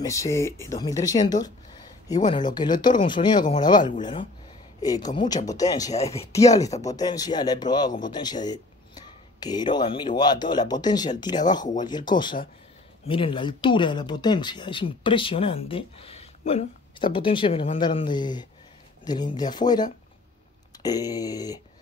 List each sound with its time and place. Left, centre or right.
0.0 s speech: centre
5.9 s speech: left
6.3 s speech: centre